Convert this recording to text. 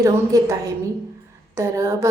फिरवून घेत आहे मी. तर.